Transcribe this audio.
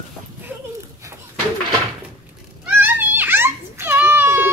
Mommy, I'm scared.